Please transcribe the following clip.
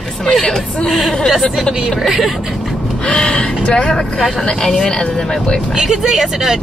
This in my notes. Justin Bieber. Do I have a crush on anyone other than my boyfriend? You can say yes or no.